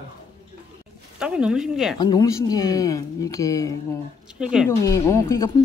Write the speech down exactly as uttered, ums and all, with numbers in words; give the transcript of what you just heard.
떡이 너무 신기해. 아니, 너무 신기해. 이렇게, 이거. 세 개. 품종이, 어, 그러니까.